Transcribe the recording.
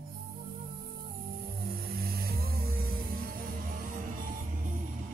(no speech)